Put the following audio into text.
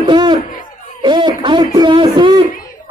एक ऐतिहासिक.